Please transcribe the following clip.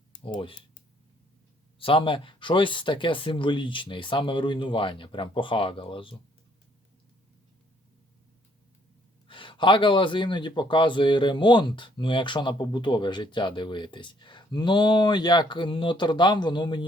Ось. Саме щось таке символічне, і саме руйнування, прям по Хагалазу. Хагалаз іноді показує ремонт, ну якщо на побутове життя дивитись. Но як Нотр-Дам воно мені.